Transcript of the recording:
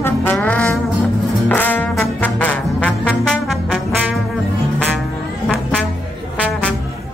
(no speech)